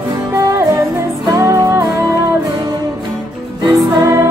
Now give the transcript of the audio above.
That endless valley, this land.